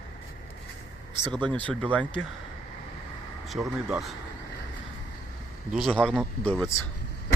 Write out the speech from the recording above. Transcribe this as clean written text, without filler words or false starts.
Всередині все біленьке, чорний дах. Дуже гарно дивиться.